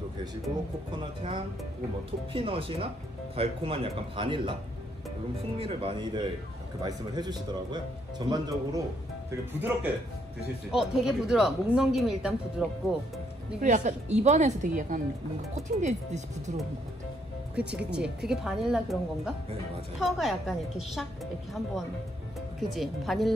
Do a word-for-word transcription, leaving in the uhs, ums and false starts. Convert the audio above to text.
계시고 코코넛 향, 그리고 뭐 toffee nut이나 달콤한 약간 바닐라 이런 풍미를 많이들 이렇게 말씀을 해주시더라고요. 전반적으로 되게 부드럽게 드실 수 있다. 어, 되게 부드러워. 목 넘김이 일단 부드럽고. 그리고 약간 입안에서 되게 약간 뭔가 코팅되듯이 부드러운 것 같아요. 그치, 그치. 그게 바닐라 그런 건가? 네, 맞아요. 혀가 약간 이렇게 샥 이렇게 한번, 그지? 바닐라.